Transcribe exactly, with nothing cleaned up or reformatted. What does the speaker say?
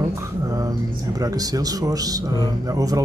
Ook. Um, we gebruiken Salesforce. Uh, ja, overal.